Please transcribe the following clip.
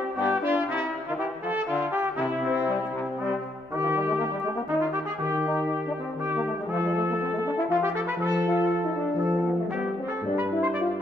(no speech)